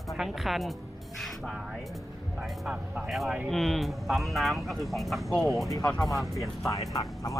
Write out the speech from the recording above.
ทั้งคัน สายถักสายอะไร อืม ปั๊มน้ำก็คือของซักโก้ที่เขาชอบมาเปลี่ยนสายถักน้ำมัน